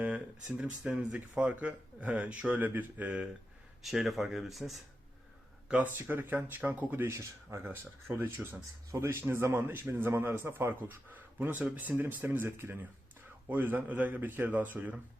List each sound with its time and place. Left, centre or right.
0.0 s speech: centre
3.8 s speech: centre
5.6 s a man's voice: centre